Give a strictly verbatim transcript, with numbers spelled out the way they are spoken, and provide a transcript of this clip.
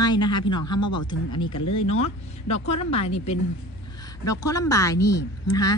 นะคะ พี่น้องเฮามาบอกถึงอันนี้กันเลยเนาะดอกโคลัมบายนี่เป็น ดอกโคลัมบายนี่นะคะ